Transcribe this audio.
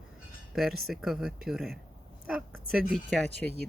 Персикове пюре. Так, це дитяча їда.